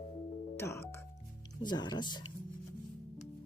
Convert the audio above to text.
Так, зараз.